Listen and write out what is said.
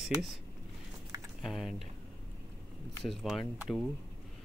And this is 1, 2.